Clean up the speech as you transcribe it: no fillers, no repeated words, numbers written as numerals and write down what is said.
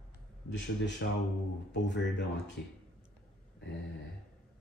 Deixa eu deixar o Paul Verdão aqui.